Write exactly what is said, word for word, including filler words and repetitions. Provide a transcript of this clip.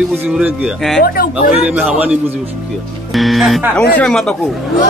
Mbuzi huregea. Eh. Babo ile hawani mbuzi hushukia. Na mseme mabako.